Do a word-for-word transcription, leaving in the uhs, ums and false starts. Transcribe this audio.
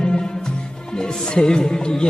Ne sevgiye.